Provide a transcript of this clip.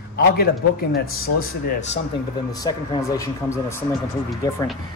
I'll get a book in that's solicited as something, but then the second translation comes in as something completely different.